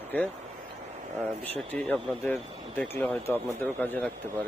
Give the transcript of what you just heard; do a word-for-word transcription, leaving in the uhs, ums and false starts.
বিষয়টি আপনাদের দেখলে হয়তো আপনাদেরও কাজে লাগতে পারে।